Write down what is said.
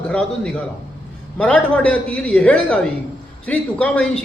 घरातून निघाला. मराठवाड्यातील येहेळगावी श्री तुकामाईंशी.